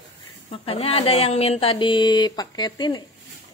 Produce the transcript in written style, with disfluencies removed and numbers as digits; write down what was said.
Makanya ada yang minta dipaketin.